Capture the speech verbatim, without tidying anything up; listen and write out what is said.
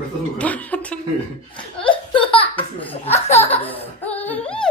Братануха. Спасибо тебе.